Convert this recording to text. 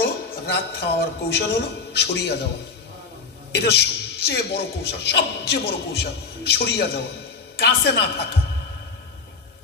রাগ থামাবার কৌশল হলো সরিয়া যাওয়া। এটা সবচেয়ে বড় কৌশল, সবচেয়ে বড় কৌশল, সরিয়া যাওয়া, কাছে না থাকা।